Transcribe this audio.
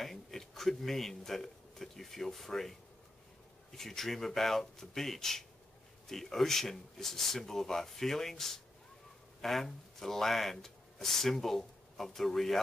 It could mean that you feel free. If you dream about the beach, the ocean is a symbol of our feelings, and the land a symbol of the reality.